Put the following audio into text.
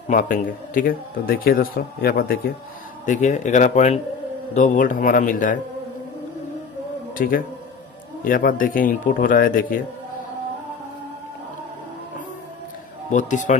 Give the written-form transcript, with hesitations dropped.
मापेंगे, ठीक है। तो देखिए दोस्तों, यहाँ पर देखिए 11.2 वोल्ट हमारा मिल रहा है, ठीक है। यहाँ पर देखिए इनपुट हो रहा है, देखिए 32।